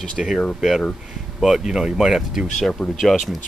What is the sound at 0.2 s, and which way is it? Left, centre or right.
Speech, right.